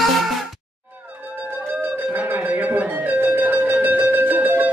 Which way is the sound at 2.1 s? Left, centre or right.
Right.